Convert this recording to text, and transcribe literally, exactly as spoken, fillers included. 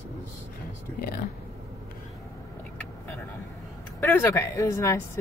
It was kind of stupid. Yeah. Like, I don't know. But it was okay. It was nice to